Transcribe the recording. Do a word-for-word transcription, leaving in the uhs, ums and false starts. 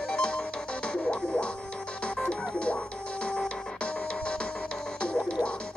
(no speech)